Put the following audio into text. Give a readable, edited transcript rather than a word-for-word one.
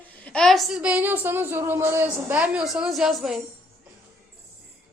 Eğer siz beğeniyorsanız yorumlara yazın. Beğenmiyorsanız yazmayın.